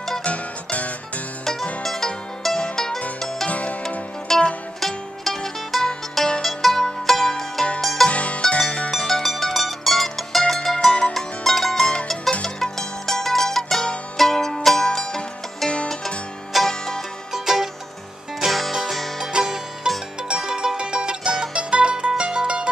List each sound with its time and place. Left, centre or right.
0.2 s music: left
1.4 s music: centre
3.4 s music: left
4.3 s music: centre
6.4 s music: centre
8.1 s music: left
8.9 s music: centre
10.9 s music: left
11.1 s music: centre
11.8 s music: left
17.3 s music: centre
19.3 s music: centre